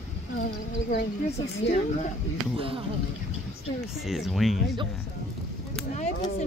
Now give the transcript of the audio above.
There's a snake. See its wings. Yeah.